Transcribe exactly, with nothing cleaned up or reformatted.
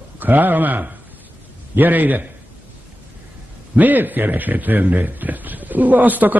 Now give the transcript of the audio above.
Kálmán, gyere ide! Miért keresed Henriettet? Azt akarom.